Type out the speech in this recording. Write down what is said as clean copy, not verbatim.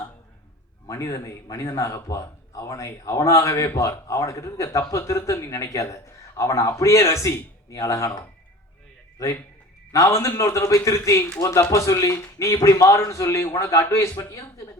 மனிதனை மனிதனாக பார், அவனை அவனாகவே பார். அவனுக்கு இருக்க தப்பை திருத்த நீ நினைக்காத, அவனை அப்படியே ரசி, நீ அழகானவன். ரைட்? நான் வந்து இன்னொருத்தரை போய் திருத்தி உன் தப்பை சொல்லி நீ இப்படி மாறுன்னு சொல்லி உனக்கு அட்வைஸ் பண்ணி எனக்கு.